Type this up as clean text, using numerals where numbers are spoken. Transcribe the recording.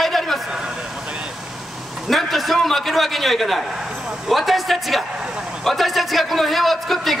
であります。何としても負けるわけにはいかない。私たちがこの平和を作っていく。